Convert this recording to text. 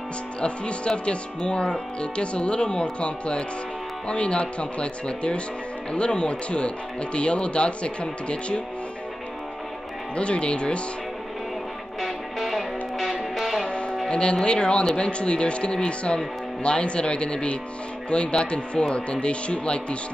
A few stuff gets more, it gets a little more complex. Well, I mean, not complex, but there's a little more to it. Like the yellow dots that come to get you. Those are dangerous. And then later on, eventually, there's going to be some lines that are going to be going back and forth, and they shoot like these